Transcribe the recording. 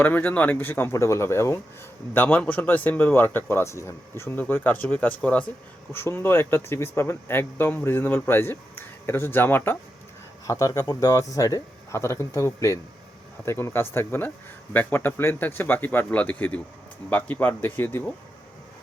গরমের জন্য অনেক বেশি কমফোর্টেবল হবে। এবং দামান পোর্শনটা সেমভাবে ওয়ার্কটা করা আছে, এখানে কি সুন্দর করে কারচুপির কাজ করা আছে। খুব সুন্দর একটা থ্রি পিস পাবেন একদম রিজনেবল প্রাইসে। এটা হচ্ছে জামাটা, হাতার কাপড় দেওয়া আছে সাইডে, হাতাটা কিন্তু থাকবে প্লেন, হাতে কোনো কাজ থাকবে না। ব্যাক পার্টটা প্লেন থাকছে। বাকি পার্টগুলো দেখিয়ে দিব, বাকি পার্ট দেখিয়ে দিব।